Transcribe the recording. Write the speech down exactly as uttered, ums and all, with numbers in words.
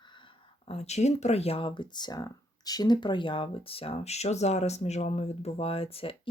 Чи він проявиться, чи не проявиться, що зараз між вами відбувається.